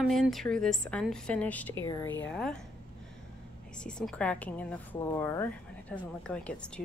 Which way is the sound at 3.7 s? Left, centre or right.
Centre.